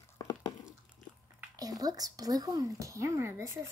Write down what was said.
It looks blue on the camera. This is